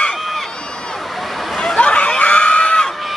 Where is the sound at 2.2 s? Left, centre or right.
Left.